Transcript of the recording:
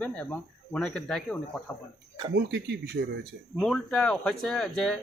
এবং ওনাকে ডেকে উনি কথা বলেন। মূল কি কি বিষয় রয়েছে? মূলটা হচ্ছে যে।